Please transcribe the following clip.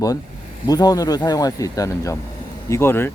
무선으로 사용할 수 있다는 점, 이거를.